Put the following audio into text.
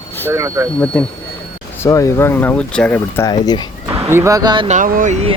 ಸರಿ ಮತ್ತೆ. ಬರ್ತೀನಿ. ಸೊ ಇವಾಗ ನಾವು ಜಾಗ ಬಿಡ್ತಾ ಇದ್ದೀವಿ. ಇವಾಗ ನಾವು ಈ